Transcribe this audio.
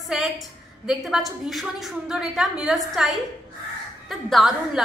Set দেখতে পাচ্ছ, ভীষণই সুন্দর, এটা মিরর স্টাইল, এটা দারুণ।